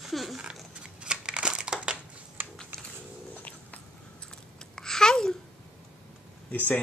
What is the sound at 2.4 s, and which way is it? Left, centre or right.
Typing, right.